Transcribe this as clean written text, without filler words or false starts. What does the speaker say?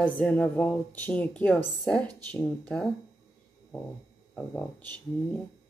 Fazendo a voltinha aqui, ó, certinho, tá? Ó, a voltinha.